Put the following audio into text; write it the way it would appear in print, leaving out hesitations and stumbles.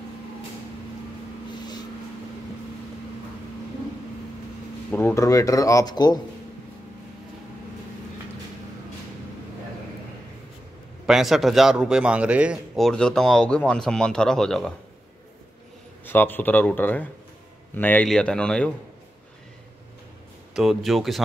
Rotavator आपको 65,000 रुपये मांग रहे और जब तुम आओगे मान सम्मान थारा हो जाएगा। साफ सुथरा रोटर है, नया ही लिया था इन्होंने यो। तो जो किसान।